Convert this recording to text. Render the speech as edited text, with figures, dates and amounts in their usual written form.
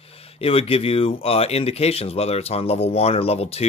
It would give you indications whether it's on level 1 or level 2.